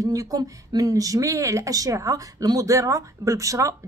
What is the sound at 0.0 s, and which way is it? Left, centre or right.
Speech, right.